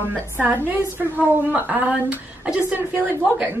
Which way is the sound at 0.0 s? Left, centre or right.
Right.